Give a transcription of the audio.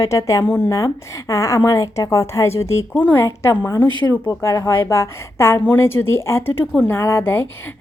এটা তেমন না। আমার একটা কথায় যদি কোনো একটা মানুষের উপকার হয় বা তার মনে যদি এতটুকু নাড়া দেয়,